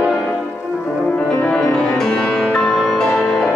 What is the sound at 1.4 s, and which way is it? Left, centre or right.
Music, centre.